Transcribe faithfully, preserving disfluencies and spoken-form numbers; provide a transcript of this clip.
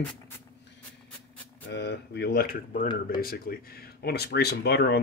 Uh, the electric burner, basically. I want to spray some butter on.